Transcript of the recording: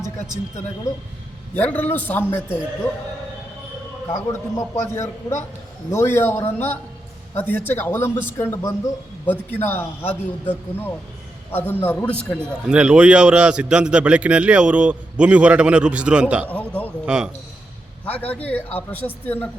ಸಾಮಾಜಿಕ ಚಿಂತನೆಗಳು ಎರಡರಲ್ಲೂ ಸಾಮ್ಯತೆ ಇದ್ದು, ಕಾಗೋಡು ತಿಮ್ಮಪ್ಪಾಜಿಯವರು ಕೂಡ ಲೋಹಿಯಾ ಅವರನ್ನು ಅತಿ ಹೆಚ್ಚಾಗಿ ಅವಲಂಬಿಸ್ಕೊಂಡು ಬಂದು ಬದುಕಿನ ಹಾದಿ ಉದ್ದಕ್ಕೂ ಅದನ್ನು ರೂಢಿಸ್ಕೊಂಡಿದ್ದಾರೆ. ಅಂದರೆ ಲೋಹಿಯಾ ಅವರ ಸಿದ್ಧಾಂತದ ಬೆಳಕಿನಲ್ಲಿ ಅವರು ಭೂಮಿ ಹೋರಾಟವನ್ನು ರೂಪಿಸಿದ್ರು ಅಂತ. ಹೌದು. ಹಾಗಾಗಿ ಆ ಪ್ರಶಸ್ತಿಯನ್ನು.